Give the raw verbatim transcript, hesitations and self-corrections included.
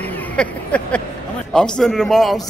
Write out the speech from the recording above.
I'm sending them all. I'm